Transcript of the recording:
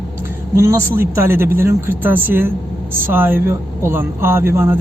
Bunu nasıl iptal edebilirim? Kırtasiye sahibi olan abi bana